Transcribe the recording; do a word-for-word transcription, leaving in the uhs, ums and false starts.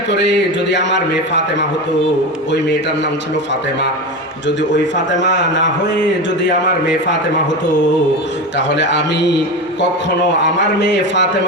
করে যদি আমার মেয়ে ফাতেমা হতো, ওই মেয়েটার নাম ছিল ফাতেমা, যদি ওই ফাতেমা না হয়ে যদি আমার মেয়ে ফাতেমা হতো, তাহলে আমি কখনো আমার মেয়ে ফাতেমা।